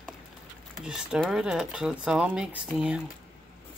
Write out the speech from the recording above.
Just stir it up till it's all mixed in.